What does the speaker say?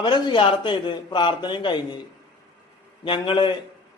അവരെ സിയാറത്ത് ചെയ്ത് പ്രാർത്ഥനയും കഴിഞ്ഞ് ഞങ്ങള്.